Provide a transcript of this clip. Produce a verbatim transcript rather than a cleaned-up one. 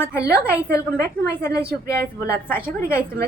Hello guys, welcome back to my channel Supriya's Vlogs. আশা করি guys তোমরা।